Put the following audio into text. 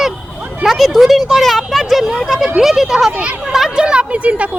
নাকি দুদিন পরে আপনার যে মেয়েটাকে বিয়ে দিতে হবে তার জন্য আপনি চিন্তা করছেন?